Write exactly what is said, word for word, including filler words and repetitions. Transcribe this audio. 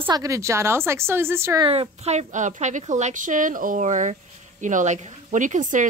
Was talking to John. I was like, so is this your pri- uh, private collection or, you know, like, what do you consider?